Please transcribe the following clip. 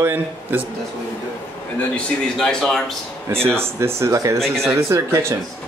In this. That's what you do. And then you see these nice arms. This is our kitchen.